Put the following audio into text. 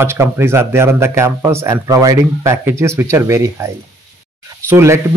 Companies are there on the campus and providing packages which are very high. So let